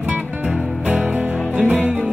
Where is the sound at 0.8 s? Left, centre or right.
Centre.